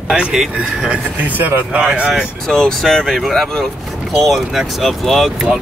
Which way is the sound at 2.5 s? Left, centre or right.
Centre.